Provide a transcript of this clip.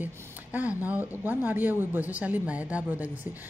Ah, na wa na rrie ẹvbo ebo, especially my elder brother, go say.